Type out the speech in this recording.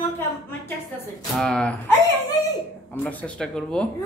আমরা চেষ্টা করব।